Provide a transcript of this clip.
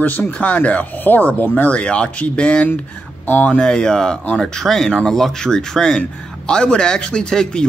Was some kind of horrible mariachi band on a train, on a luxury train. I would actually take the